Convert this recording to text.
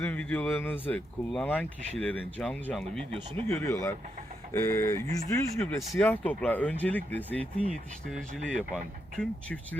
Videolarınızı kullanan kişilerin canlı canlı videosunu görüyorlar. %100 gübre siyah toprağı öncelikle zeytin yetiştiriciliği yapan tüm çiftçiler.